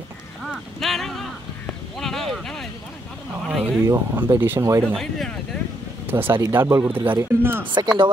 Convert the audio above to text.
ஐயோ, umpire decision வைடுங்க. Sorry, dot ball கொடுத்துருக்காரு. Second over.